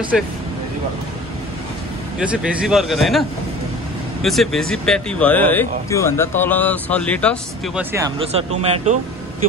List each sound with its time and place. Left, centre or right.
0.1 s speech: centre
2.1 s speech: centre
8.2 s speech: centre